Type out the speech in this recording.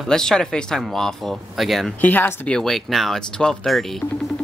Let's try to FaceTime Waffle again. He has to be awake now. It's 12:30.